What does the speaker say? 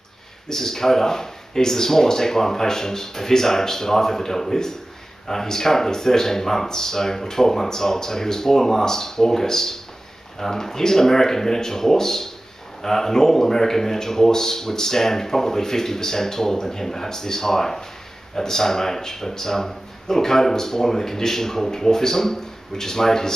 This is Coda. He's the smallest equine patient of his age that I've ever dealt with. He's currently 13 months, or 12 months old, so he was born last August. He's an American miniature horse. A normal American miniature horse would stand probably 50% taller than him, perhaps this high at the same age. But little Coda was born with a condition called dwarfism, which has made his